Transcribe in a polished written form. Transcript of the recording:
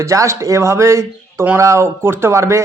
Just এভাবেই তোমরা করতে পারবে।